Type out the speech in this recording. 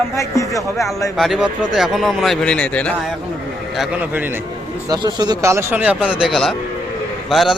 ভাই কি যে হবে আল্লাহ। পাটিপত্র তো এখনো মনে হয় ভিড়ি নাই, তাই না? এখনো ভিড়ি নাই। দর্শক, শুধু কালেকশনই আপনাদের দেখালাম ভাইরা।